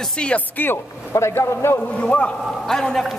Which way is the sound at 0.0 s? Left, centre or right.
Centre.